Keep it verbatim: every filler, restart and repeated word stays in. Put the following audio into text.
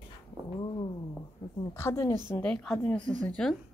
오, 여기는 카드 뉴스인데? 카드 뉴스 수준?